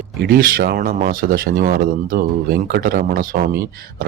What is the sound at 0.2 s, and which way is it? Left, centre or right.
Speech, right.